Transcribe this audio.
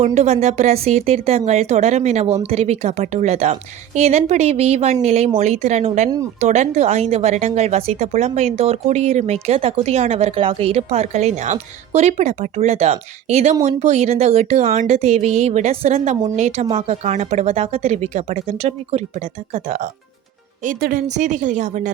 கொண்டு வந்த பிற சீர்திருத்தங்கள் தொடரும் எனவும் தெரிவிக்கப்பட்டுள்ளது. இதன்படி V1 நிலை மொழித்திறனுடன் தொடர்ந்து 5 வருடங்கள் வசித்த புலம்பெயர்ந்தோர் குடியுரிமைக்கு தகுதியானவர்களாக இருப்பார்கள் என குறிப்பிடப்பட்டுள்ளது. இது முன்பு இருந்த 8 ஆண்டு தேவையை விட சிறந்த முன்னேற்றமாக காணப்படுவதாக தெரிவிக்கப்படுகின்றமை குறிப்பிடத்தக்கது. இத்துடன் செய்திகள் யாவும்.